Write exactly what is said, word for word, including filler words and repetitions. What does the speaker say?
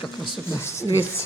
Яка красота. Дивіться.